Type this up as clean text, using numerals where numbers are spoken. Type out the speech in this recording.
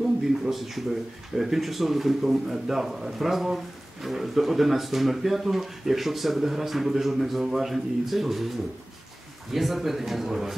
Він просить, щоб тимчасовий виконком дав право до 11.05. Якщо все буде гаразд, не буде жодних зауважень і це. Є запитання, зауваження?